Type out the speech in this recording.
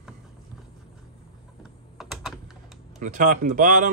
On the top and the bottom.